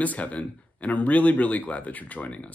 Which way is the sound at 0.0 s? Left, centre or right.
Left.